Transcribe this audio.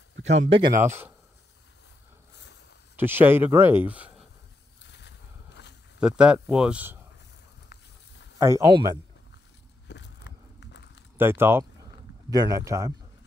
Become big enough to shade a grave, that that was a omen, they thought during that time.